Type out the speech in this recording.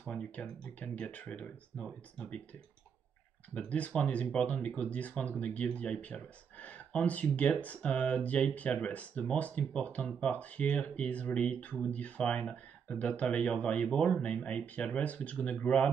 One you can get rid of it. No, it's no big deal. But this one is important because this one's going to give the IP address. Once you get the IP address, the most important part here is really to define a data layer variable named IP address, which is going to grab